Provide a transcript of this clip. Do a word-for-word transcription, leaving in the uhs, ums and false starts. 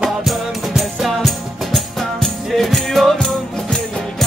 Dön desem, seviyorum seni.